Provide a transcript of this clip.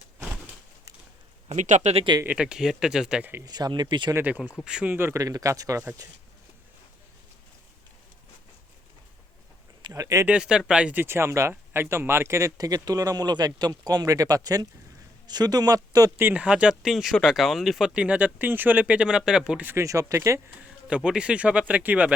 আমি তো আপনাদেরকে এটা ঘেরটা জাস্ট দেখাই, সামনে পিছনে দেখুন খুব সুন্দর করে কিন্তু কাজ করা থাকছে। আর এই ড্রেসটার প্রাইস দিচ্ছি আমরা একদম মার্কেটের থেকে তুলনামূলক একদম কম রেটে পাচ্ছেন, শুধুমাত্র 3300 টাকা। অনলি ফর 3300 হলে পেয়ে যাবেন আপনারা বুটি স্ক্রিন শপ থেকে। তো বুটি স্ক্রিন শপে আপনারা কীভাবে